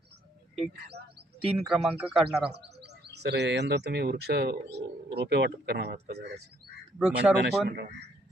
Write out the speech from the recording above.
एक 3 क्रमांक काढणार आहोत. सर, यंदा तुम्ही वृक्ष रोपे वाटप करणार आहात का झाडाचे? वृक्षारोपण. गणेश मंडळात?